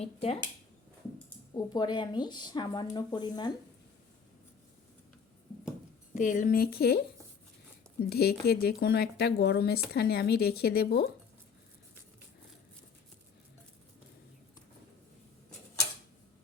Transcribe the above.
এটা উপরে আমি সামান্য পরিমাণ তেল মেখে ঢেকে যে কোনো একটা গরম স্থানে আমি রেখে দেব।